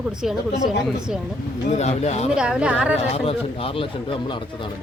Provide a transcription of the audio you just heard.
കുടിശ്ശികയാണ്, കുടിശ്ശികയാണ്, കുടിശ്ശികയാണ്. ഇന്ന് രാവിലെ 6.5 ലക്ഷം. 6 ലക്ഷം രൂപ നമ്മൾ അടച്ചതാണ്.